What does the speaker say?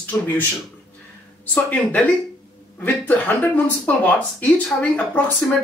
Distribution. So in Delhi, with 100 municipal wards, each having approximate